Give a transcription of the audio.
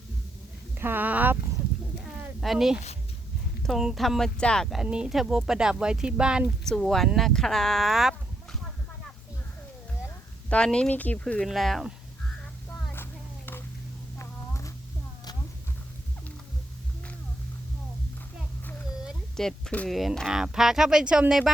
ครับ อันนี้ ธงธรรมจักรอันนี้เทอร์โบประดับไว้ที่บ้านสวนนะครับ ตอนนี้มีกี่ผืนแล้ว นับก่อน1 2 3 4 5 6 7 ผืน 7 ผืนพาเข้าไปชมในบ้าน